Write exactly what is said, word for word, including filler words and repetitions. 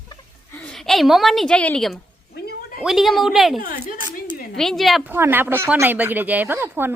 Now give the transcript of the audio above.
એ મોમા ની જાય ઓલી ગમ, ઓલી ગમ ઉડાડે. વિંજવે આ ફોન, આપણો ફોન અહીં બગડે જાય ભગા ફોન.